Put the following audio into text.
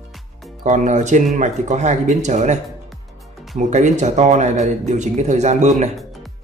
Còn ở trên mạch thì có hai cái biến trở này. Một cái biến trở to này là để điều chỉnh cái thời gian bơm này.